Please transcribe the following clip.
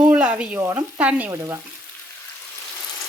கூழ் அவியோனும் தண்ணி விடுவோம்.